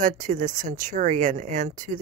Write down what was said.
Said to the centurion and to